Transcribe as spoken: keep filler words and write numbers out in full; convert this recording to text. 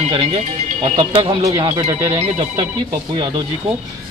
करेंगे और तब तक हम लोग यहाँ पे डटे रहेंगे जब तक कि पप्पू यादव जी को।